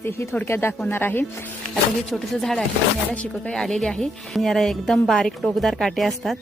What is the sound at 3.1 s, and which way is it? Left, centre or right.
Speech, centre.